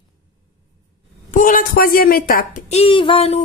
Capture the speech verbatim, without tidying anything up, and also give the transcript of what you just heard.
Pour la troisième étape, il va nous